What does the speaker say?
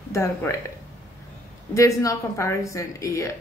That great. There's no comparison here.